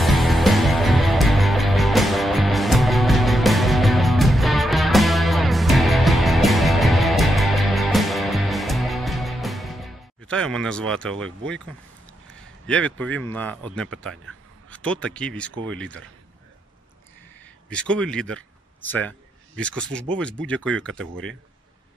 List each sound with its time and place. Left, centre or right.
0.0 s music: centre
12.4 s a man's voice: centre
17.6 s a man's voice: centre